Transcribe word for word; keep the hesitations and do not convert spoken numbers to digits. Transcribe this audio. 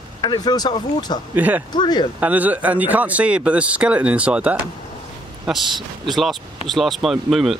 And it fills up with water. Yeah. Brilliant. And there's a, and you can't see it, but there's a skeleton inside that. That's his last his last moment.